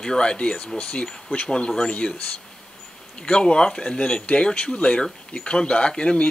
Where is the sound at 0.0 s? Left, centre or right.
Left.